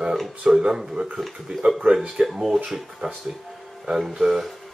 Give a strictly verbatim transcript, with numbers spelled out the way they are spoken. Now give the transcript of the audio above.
Uh, oops, sorry, lumber could, could be upgraded to get more troop capacity, and uh,